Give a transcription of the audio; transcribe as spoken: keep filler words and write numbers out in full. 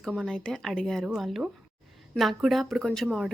తీసుకోమని అయితే అడిగారు వాళ్ళు. నాకు కూడా అప్పుడు కొంచెం ఆర్డర్.